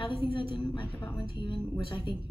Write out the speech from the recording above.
Other things I didn't like about Windhaven, which I think